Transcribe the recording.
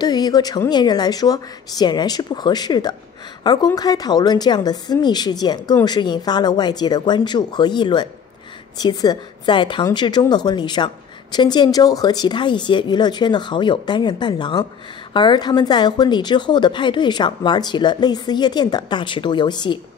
对于一个成年人来说，显然是不合适的。而公开讨论这样的私密事件，更是引发了外界的关注和议论。其次，在唐志中的婚礼上，陈建州和其他一些娱乐圈的好友担任伴郎，而他们在婚礼之后的派对上玩起了类似夜店的大尺度游戏。